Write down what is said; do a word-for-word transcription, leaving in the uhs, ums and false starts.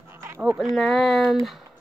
Open them.